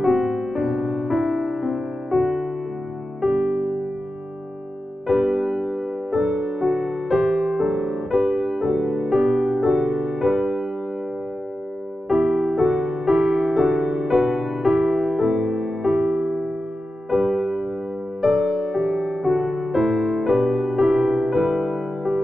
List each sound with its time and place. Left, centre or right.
0.0 s music: centre
5.0 s music: centre
6.2 s music: centre
12.1 s music: centre